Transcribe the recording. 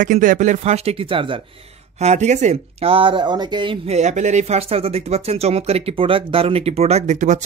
কিন্তু অ্যাপেলের ফার্স্ট একটি চার্জার, হ্যাঁ ঠিক আছে। আর অনেকেই অ্যাপেলের এই ফার্স্ট চার্জার দেখতে পাচ্ছেন, চমৎকার একটি প্রোডাক্ট, দারুণ একটি প্রোডাক্ট দেখতে পাচ্ছেন।